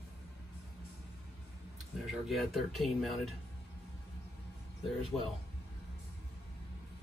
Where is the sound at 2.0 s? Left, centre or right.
Centre.